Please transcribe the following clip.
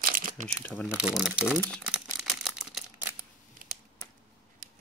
We should have another one of those.